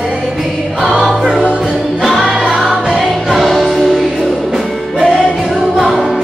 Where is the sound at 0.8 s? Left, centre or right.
Centre.